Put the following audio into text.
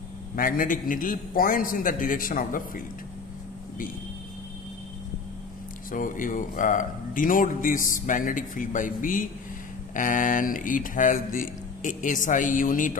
Magnetic needle points in the direction of the field B. So you denote this magnetic field by B, and it has the SI unit.